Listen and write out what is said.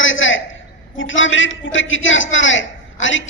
करायचं आहे, कुठला मेरिट कुठे किती असणार आहे आणि.